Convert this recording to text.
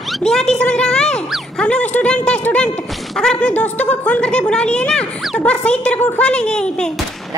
देहाती समझ रहा है, हम लोग स्टूडेंट है स्टूडेंट। अगर अपने दोस्तों को फोन करके बुला लिए ना तो बस सही तेरे को उठवा लेंगे यहीं पे।